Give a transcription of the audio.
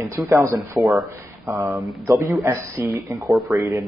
In 2004, WSC Incorporated.